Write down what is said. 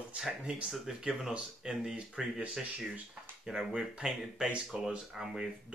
Techniques that they've given us in these previous issues. You know, we've painted base colours and we've